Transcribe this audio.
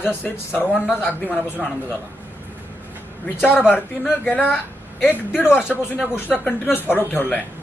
माझ्यासहित सर्वांनाच अगदी मनापासून आनंद झाला. विचार भारतीनं गेल्या 1-1.5 वर्षापासून या गोष्टीचा कंटिन्युअस फॉलोअप ठेवला आहे.